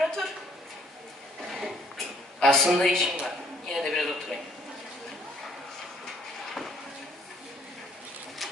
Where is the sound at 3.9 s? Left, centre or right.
Centre.